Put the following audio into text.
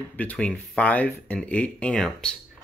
Between 5 and 8 amps.